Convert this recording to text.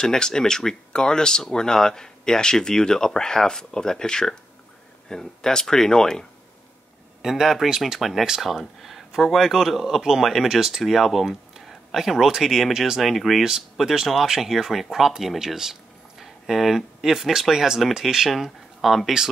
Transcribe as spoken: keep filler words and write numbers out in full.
To the next image, regardless or not it actually viewed the upper half of that picture. And that's pretty annoying. And that brings me to my next con. For where I go to upload my images to the album, I can rotate the images ninety degrees, but there's no option here for me to crop the images. And if Nixplay has a limitation on basically